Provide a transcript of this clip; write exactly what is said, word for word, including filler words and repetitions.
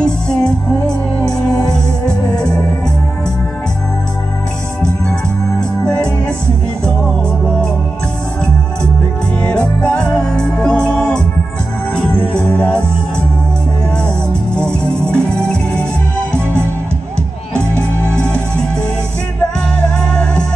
Hiciste ver que tú eres mi todo, que te quiero tanto y de veras te amo. Si te quedaras.